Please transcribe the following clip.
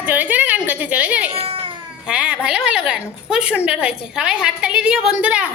জোরে জোরে গান করছে, জোরে জোরে। হ্যাঁ, ভালো ভালো গান, খুব সুন্দর হয়েছে। সবাই হাততালি দিও বন্ধুরা।